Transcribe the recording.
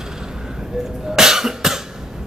And then